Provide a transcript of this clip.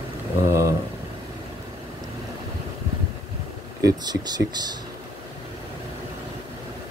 866.